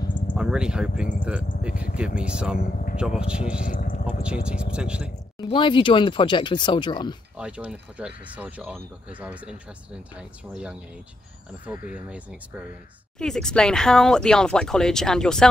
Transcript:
I'm really hoping that it could give me some job opportunities potentially. Why have you joined the project with Soldier On? I joined the project with Soldier On because I was interested in tanks from a young age and I thought it'd be an amazing experience. Please explain how the Isle of Wight College and yourself